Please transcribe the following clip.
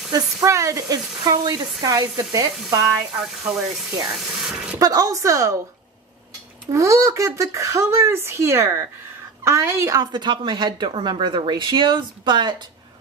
The spread is probably disguised a bit by our colors here. But also, look at the colors here. I, off the top of my head, don't remember the ratios, but